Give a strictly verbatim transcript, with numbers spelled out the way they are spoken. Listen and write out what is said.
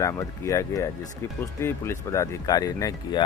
बरामद किया गया, जिसकी पुष्टि पुलिस पदाधिकारी ने किया।